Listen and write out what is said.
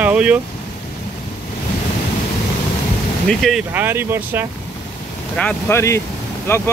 हो यो। निकै भारी वर्षा रातभरि लगभग।